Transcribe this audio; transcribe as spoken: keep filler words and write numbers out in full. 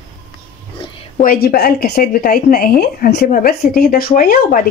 وادي بقى الكاسات بتاعتنا اهي، هنسيبها بس تهدى شوية وبعد.